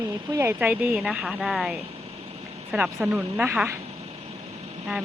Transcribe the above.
มีผู้ใหญ่ใจดีนะคะได้ สนับสนุนนะคะ ได้